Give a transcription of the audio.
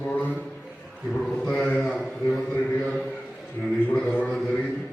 ఇప్పుడు కొత్తగా అయిన రేవంత్ రెడ్డి గారు నేను కూడా కలవడం జరిగింది.